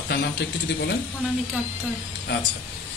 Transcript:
আপনার নামটা একটু যদি বলেন। অনামিকা আক্তার। আচ্ছা।